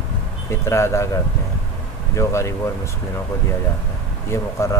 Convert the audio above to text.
फितरा अदा करते हैं, जो गरीबों और मिस्कीनों को दिया जाता है। ये मुकर्रर।